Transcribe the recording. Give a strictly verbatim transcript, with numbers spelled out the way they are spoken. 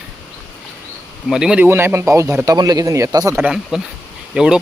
मध्ये मध्ये ऊन आहे, पण पाऊस धरता पण लगेच आणि येता साधारण, पण एवढं.